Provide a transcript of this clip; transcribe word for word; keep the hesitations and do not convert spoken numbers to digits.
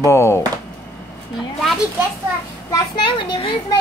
Bowl. Yeah. Daddy, guess what? Last night when it was my